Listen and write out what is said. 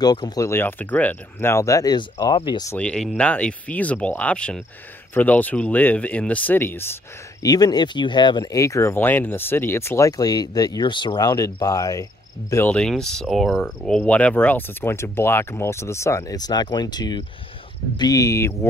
Go completely off the grid. Now, that is obviously not a feasible option for those who live in the cities. Even if you have an acre of land in the city, it's likely that you're surrounded by buildings or whatever else that's going to block most of the sun. It's not going to be